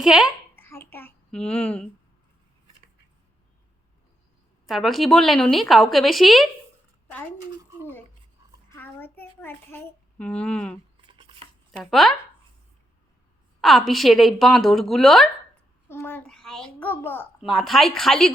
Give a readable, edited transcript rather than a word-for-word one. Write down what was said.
লিখে? খাতায়। তারপর কি বললেন উনি? কাউকে বেশি খাওয়াতে মাথায়। তারপর আপিসের এই বাঁদরগুলোর মাথায় গোবর। মাথায় খালি।